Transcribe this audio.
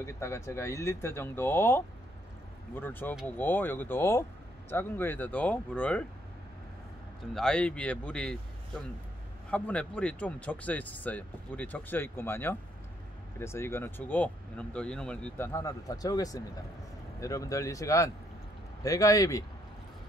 여기다가 제가 1리터 정도 물을 줘보고, 여기도 작은 거에다도 물을 좀, 아이비에 물이 좀 화분에 뿌리 좀 적셔 있었어요. 물이 적셔 있구만요. 그래서 이거는 주고 이놈을 일단 하나를 다 채우겠습니다. 여러분들 이 시간 백아이비.